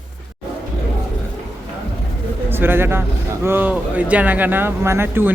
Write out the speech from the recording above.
സുരാജേട്ടാ, ഇപ്പോൾ ജനഗണമന 2.